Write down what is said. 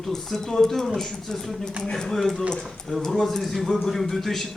Ситуативно, що це сьогодні комусь вигідно в розрізі виборів 2015.